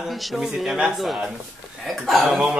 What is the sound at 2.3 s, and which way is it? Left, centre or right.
Speech, centre.